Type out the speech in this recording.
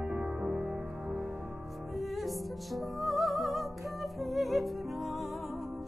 Flüstert schlanke Wipfel.